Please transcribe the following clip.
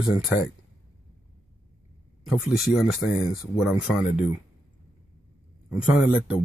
Intact. Hopefully she understands what I'm trying to do. I'm trying to let the